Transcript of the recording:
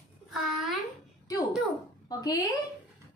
1, 2. 2. Okay.